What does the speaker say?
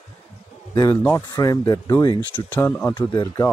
They will not frame their doings to turn unto their God.